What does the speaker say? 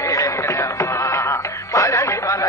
Palani.